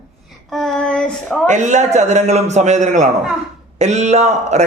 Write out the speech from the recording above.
എല്ലാ ചതുരങ്ങളും സമചതുരങ്ങളാണോ? എല്ലാ